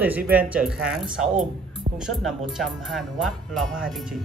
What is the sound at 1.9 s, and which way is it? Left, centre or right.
Music, centre.